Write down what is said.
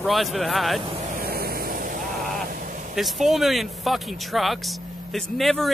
Rides I've ever had. There's 4 million fucking trucks. There's never